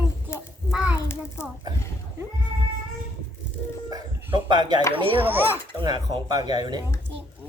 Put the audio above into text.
เจ็บใบระบบ ต้องปากใหญ่กว่านี้นะครับผมต้องหาของปากใหญ่กว่านี้ เจ็บ